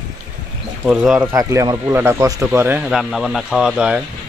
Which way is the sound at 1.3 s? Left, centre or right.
Centre.